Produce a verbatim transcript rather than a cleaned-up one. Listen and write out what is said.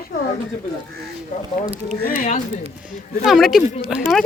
আমরা কি আমরা।